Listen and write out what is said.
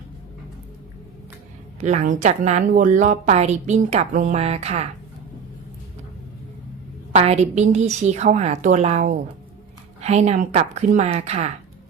หลังจากนั้นวนรอบปลายริบบิ้นกลับลงมาค่ะ ปลายริบบิ้นที่ชี้เข้าหาตัวเรา ให้นำกลับขึ้นมาค่ะ